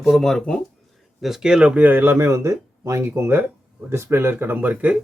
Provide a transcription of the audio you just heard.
அற்புதமாக இருக்கும். இந்த ஸ்கேல் அப்படியே எல்லாமே வந்து வாங்கிக்கோங்க டிஸ்பிளேல இருக்க நம்பருக்கு.